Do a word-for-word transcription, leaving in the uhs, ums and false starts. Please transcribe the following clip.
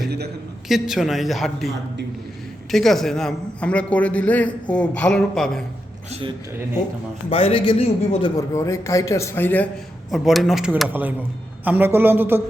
এই যে দেখেন না, কিচ্ছু নাই, এই যে হাড্ডি। হাড্ডি উঠে গেছে। ঠিক আছে না, আমরা করে দিলে ও ভালো পাবে। সেটাই। ও বাইরে গেলেই ও বিপদে পড়বে, ওর এই কাইটার সাইডে ওর বডি নষ্ট করে ফেলাইব। আমরা করলে অন্তত।